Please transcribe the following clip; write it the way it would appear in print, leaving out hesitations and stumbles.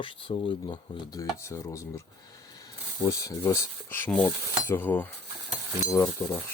Це видно, ось дивіться розмір. Ось весь шмот цього інвертора.